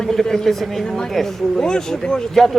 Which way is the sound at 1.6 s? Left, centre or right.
Centre.